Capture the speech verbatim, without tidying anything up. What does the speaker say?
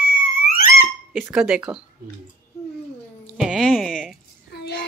इसको देखो। है।